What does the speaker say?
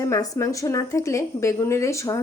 মাছ মাংস না থাকলে বেগুনের এই সহজ।